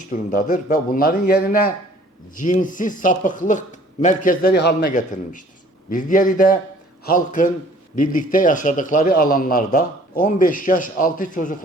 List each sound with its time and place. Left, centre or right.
0.1 s a man's voice: left